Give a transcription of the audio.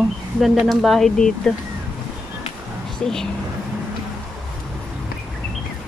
Ganda ng bahay dito. See.